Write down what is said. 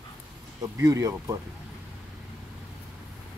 A beauty of a puppy.